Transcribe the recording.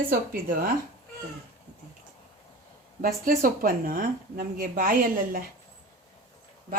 ಸೊಪ್ಪಿದು ಬಸಳೆ ಸೊಪ್ಪನ್ನು ನಮಗೆ ಬಾಯಲ್ಲೆಲ್ಲ.